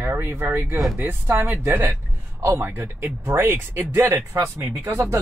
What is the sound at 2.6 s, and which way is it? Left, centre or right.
Speech, right.